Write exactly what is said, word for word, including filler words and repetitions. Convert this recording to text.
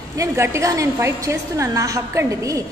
నేను గట్టిగా నేను ఫైట్ చేస్తున్నాను, నా హక్కు అండి ఇది.